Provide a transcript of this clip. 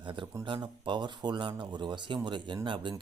அதற்குண்டான பவர்ஃபுல்லான ஒரு வசிய முறை என்ன அப்படின்னு.